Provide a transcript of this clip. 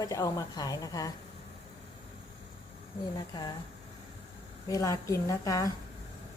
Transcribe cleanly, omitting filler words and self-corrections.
ก็จะเอามาขายนะคะ นี่นะคะ เวลากินนะคะ